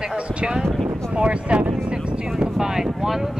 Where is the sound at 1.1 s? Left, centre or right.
Right.